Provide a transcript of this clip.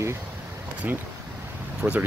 I think. 4:30.